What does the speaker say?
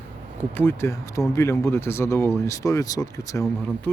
Купуйте, автомобілем будете задоволені 100%, це я вам гарантую.